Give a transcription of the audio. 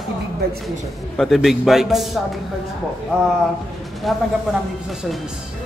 Big bikes po, sir. Pati big bikes. Bikes sa big bikes po. Tinatanggap po namin dito sa service.